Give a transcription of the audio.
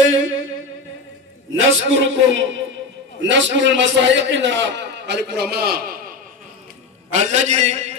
نشكركم، نشكر المشايخنا الكرماء الذي.